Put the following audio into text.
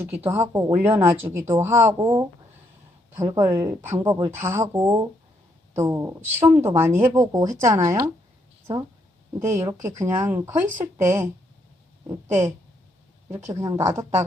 주기도 하고 올려놔 주기도 하고 별걸 방법을 다 하고 또 실험도 많이 해보고 했잖아요. 그래서 근데 이렇게 그냥 커 있을 때 이때 이렇게 그냥 놔뒀다가.